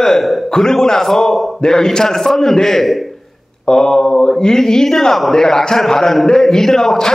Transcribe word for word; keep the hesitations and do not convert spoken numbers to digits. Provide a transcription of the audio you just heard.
그러고 나서 내가 입찰을 썼는데, 어, 이 등하고 내가 낙찰을 받았는데 이 등하고 차이.